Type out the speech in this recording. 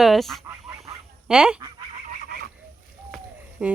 হ্যাঁ।